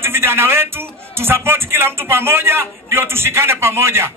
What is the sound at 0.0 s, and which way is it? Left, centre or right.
A man's voice, right.